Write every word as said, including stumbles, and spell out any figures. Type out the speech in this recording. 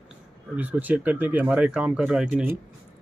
अब इसको चेक करते हैं कि हमारा ये काम कर रहा है कि नहीं।